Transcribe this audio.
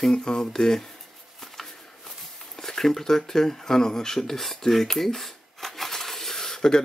Of the screen protector. Oh no, actually this is the case. I got